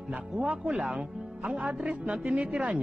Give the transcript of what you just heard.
Nakuha ko lang ang address ng tinitira niyo.